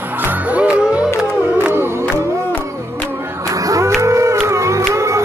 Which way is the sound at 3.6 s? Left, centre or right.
Right.